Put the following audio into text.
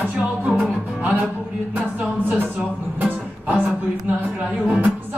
Челку, она будет на солнце сохнуть, позабыв на краю.